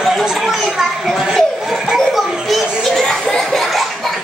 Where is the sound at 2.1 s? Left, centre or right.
Centre.